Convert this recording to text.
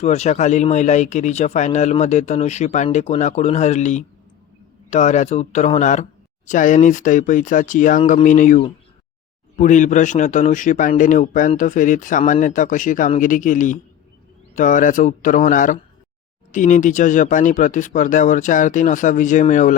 वर्षाखालील महिला एकेरीच्या फायनलमध्ये तनुश्री पांडे कोणाकडून हरली? तर याचं उत्तर होणार चायनीज तैपेईचा चियांग मिनयू. पुढील प्रश्न, तनुश्री पांडेने उपांत्य फेरीत सामान्यतः कशी कामगिरी केली? तर याचं उत्तर होणार तिने तिच्या जपानी प्रतिस्पर्ध्यावर 4-3 असा विजय मिळवला.